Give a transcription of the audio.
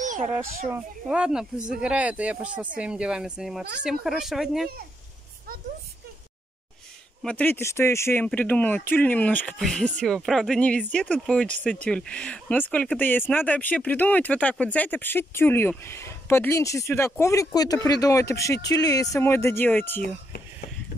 Хорошо. Ладно, пусть загорают, а я пошла своими делами заниматься. Всем хорошего дня. Смотрите, что я еще им придумала. Тюль немножко повесила. Правда, не везде тут получится тюль, но сколько-то есть. Надо вообще придумать вот так вот взять, обшить тюлью. Подлиннее сюда коврик какой-то придумать, обшить тюлью и самой доделать ее.